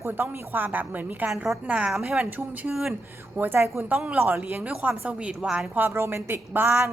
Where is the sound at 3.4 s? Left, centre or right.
Right.